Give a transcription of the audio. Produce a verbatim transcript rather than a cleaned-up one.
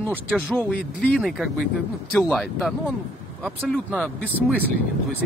Нож тяжелый и длинный, как бы, ну, тилайт, да, но он абсолютно бессмысленен. То есть.